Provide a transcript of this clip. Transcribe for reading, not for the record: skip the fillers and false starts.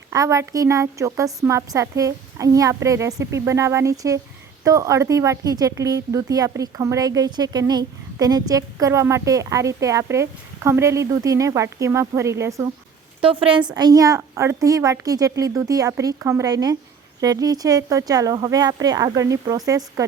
આ વાટકીના ચોક્કસ માપ સાથે અહીંયા આપણે રેસીપી બનાવવાની છે. તો અડધી વાટકી જેટલી દૂધી આપણી ખમરાઈ ગઈ છે કે નહીં તેને ચેક કરવા માટે આ રીતે આપણે ખમરેલી દૂધીને વાટકીમાં ભરી લેશું. તો ફ્રેન્ડ્સ, અહીંયા અડધી વાટકી જેટલી દૂધી આપણી ખમરાઈને રેડી છે. તો ચાલો હવે આપણે આગળની પ્રોસેસ કરીએ.